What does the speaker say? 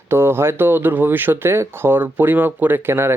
তো হয়তো অদূর ভবিষ্যতে খড় পরিমাপ করে কেনার।